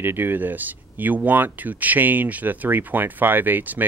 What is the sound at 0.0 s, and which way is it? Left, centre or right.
Speech, right.